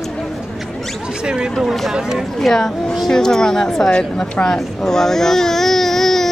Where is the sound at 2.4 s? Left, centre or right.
Centre.